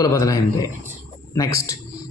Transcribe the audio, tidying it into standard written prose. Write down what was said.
బదులైంది. Next.